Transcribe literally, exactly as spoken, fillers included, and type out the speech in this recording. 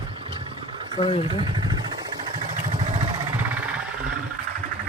ಪರವಾಗಿಲ್ಲ ರೀ.